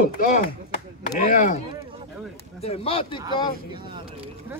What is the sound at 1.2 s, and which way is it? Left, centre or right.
Speech, left.